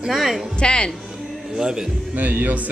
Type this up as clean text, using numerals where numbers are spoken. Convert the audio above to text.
9. 10. 11. No, you don't.